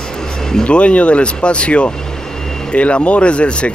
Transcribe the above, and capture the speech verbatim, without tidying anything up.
Dueño del espacio El Amor es el Secreto.